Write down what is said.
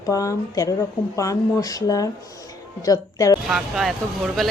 পান, 13 রকম পান মশলা, 13 ফাঁকা, এত ভোরবেলা।